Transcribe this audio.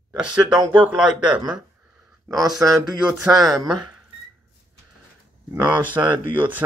That shit don't work like that, man. You know what I'm saying? Do your time, man. You know what I'm saying? Do your time.